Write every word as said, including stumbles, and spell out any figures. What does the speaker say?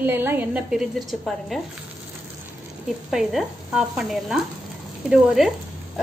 எல்லாம் எண்ணெய் பிரிஞ்சிருச்சு பாருங்கள். இப்போ இதை ஆஃப் பண்ணிடலாம். இது ஒரு